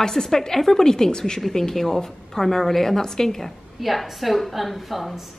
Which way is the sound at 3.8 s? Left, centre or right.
Centre.